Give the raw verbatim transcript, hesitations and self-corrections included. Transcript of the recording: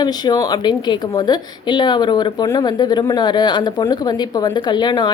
விஷயம் அப்படின்னு கேட்கும்போது, இல்லை அவர் ஒரு பொண்ணை வந்து விரும்பினாரு, அந்த பொண்ணுக்கு வந்து இப்போ வந்து கல்யாணம்.